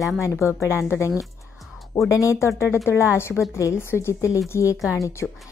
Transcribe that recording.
അനുഭവപ്പെടാൻ തുടങ്ങി. ഉടനെ തൊട്ടടുത്തുള്ള ആശുപത്രിയിൽ സുജിത്ത് ലിജിയെ കാണിച്ചു.